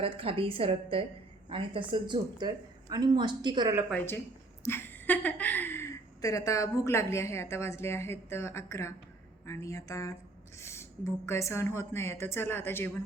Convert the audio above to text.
परत खाली सरकतंय आणि तसंच झोपतंय आणि मस्ती करायला पाहिजे. तर आता भूक लागली आहे. आता वाजले आहेत 11 आणि आता भूक काय सहन होत नाही आहे. तर चला, आता जेवण.